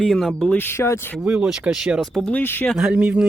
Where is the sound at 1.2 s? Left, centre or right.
Centre.